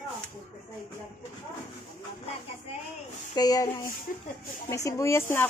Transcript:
Kaya nga eh. May sibuyas na.